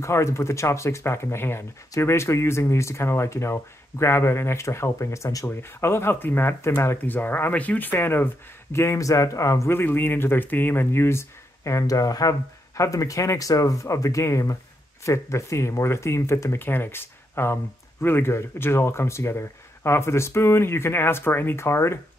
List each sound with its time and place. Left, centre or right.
0.0 s speech: left
7.0 s speech: left
9.7 s speech: left